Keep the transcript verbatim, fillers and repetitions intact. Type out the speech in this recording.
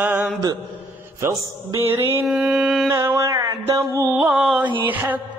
فاصبر إن وعد الله حق.